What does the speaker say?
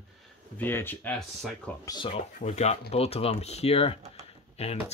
VHS Cyclops. So we got both of them here, and it's